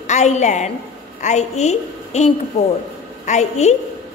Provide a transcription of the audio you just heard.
Island, IE ink pore, IE.